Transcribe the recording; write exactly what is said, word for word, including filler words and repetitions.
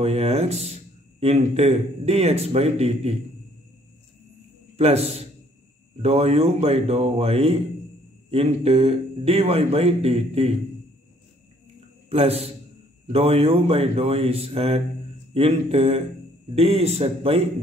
X into dx by dt plus dou u by dou y into dy by dt plus dou u by dou z into dz by.